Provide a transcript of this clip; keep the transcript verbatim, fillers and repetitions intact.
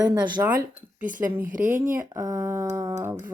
Але, на жаль, після мігрені е,